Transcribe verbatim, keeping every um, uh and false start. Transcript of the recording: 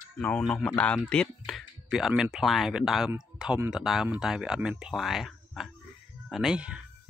នៅនោះមួយដើមទៀតវាអត់មានផ្លែវាដើមធំទៅដើមប៉ុន្តែវាអត់មានផ្លែបាទអានេះ។